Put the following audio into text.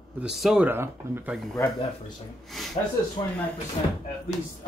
But the soda, let me if I can grab that for a second. That says 29% at least.